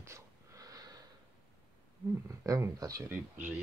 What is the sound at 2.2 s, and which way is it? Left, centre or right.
Speech, right.